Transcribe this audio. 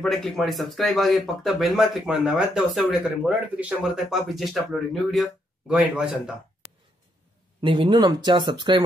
Button click ಮಾಡಿ subscribe ಆಗಿ, ಪಕ್ಕದ bell mark click ಮಾಡಿ. ನಾವ್ಯಾವ್ದು ಹೊಸ ವಿಡಿಯೋ ಕರೆ ನೋಟಿಫಿಕೇಶನ್ ಬರುತ್ತೆ. ಪಾಪ just upload new video, go and watch ಅಂತ. ನೀವಿನ್ನೂ ನಮ್ಮ ಚಾನಲ್ ಸಬ್ಸ್ಕ್ರೈಬ್.